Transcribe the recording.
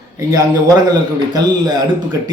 இங்கே அங்கே ஓரங்களில் இருக்கக்கூடிய கல்லில் அடுப்பு கட்டி.